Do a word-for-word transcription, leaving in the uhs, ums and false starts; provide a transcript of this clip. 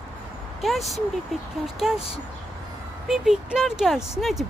Gelsin bebekler, gelsin. Bebekler gelsin hadi.